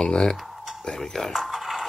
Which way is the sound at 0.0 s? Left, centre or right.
Centre.